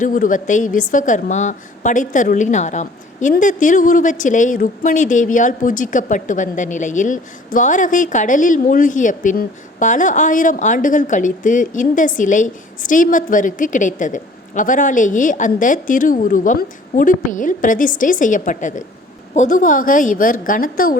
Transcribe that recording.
திருவுருவத்தை விஸ்வகர்மா படைத்தருளினாராம். இந்த திருவுருவச் சிலை ருக்மணி தேவியால் பூஜிக்கப்பட்டு வந்த நிலையில் துவாரகை கடலில் மூழ்கிய பின் பல ஆயிரம் ஆண்டுகள் கழித்து இந்த சிலை ஸ்ரீமத்வருக்கு கிடைத்தது. அவராலேயே அந்த திருவுருவம் உடுப்பியில் பிரதிஷ்டை செய்யப்பட்டது. பொதுவாக இவர் கனத்த.